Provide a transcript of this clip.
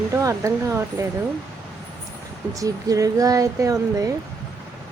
ఏంటో అర్థం కావట్లేదు. జిగురుగా అయితే ఉంది.